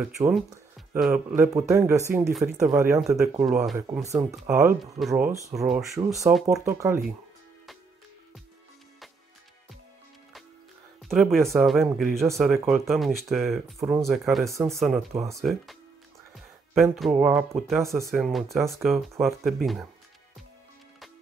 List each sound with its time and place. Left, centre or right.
0.7 s speech: centre
11.0 s speech: centre